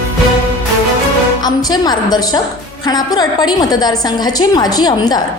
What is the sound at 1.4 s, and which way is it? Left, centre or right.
A woman's voice, centre.